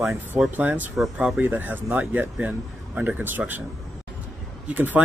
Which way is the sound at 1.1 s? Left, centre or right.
Centre.